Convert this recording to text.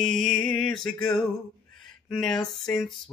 Years ago, now since.